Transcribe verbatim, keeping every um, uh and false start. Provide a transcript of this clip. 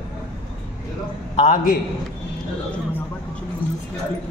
आगे।